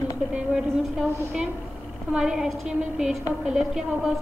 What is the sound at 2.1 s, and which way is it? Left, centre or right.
A woman's voice, centre.